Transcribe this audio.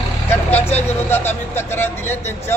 घटकाच्या विरोधात आम्ही तक्रार दिली आहे. त्यांच्या.